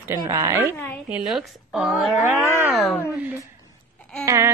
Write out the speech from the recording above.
And right. He looks all around. And